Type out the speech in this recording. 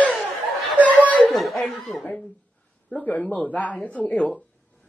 Kiểu em lúc kiểu em mở ra nhá, xong kiểu.